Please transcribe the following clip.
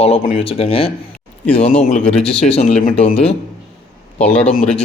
Follow பண்ணி வச்சுக்கோங்க. இது வந்து உங்களுக்கு ரிஜிஸ்ட்ரேஷன் லிமிட் வந்து பல்லடம்.